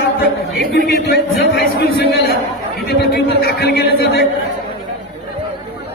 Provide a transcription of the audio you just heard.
एक गुण मिळतोय जत हायस्कूल संघाला. इथे प्रत्युत्तर दाखल केलं जात आहे.